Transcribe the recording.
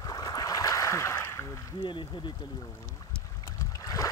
Белый headache.